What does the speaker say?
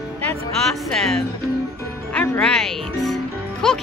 That's awesome. All right. Cool.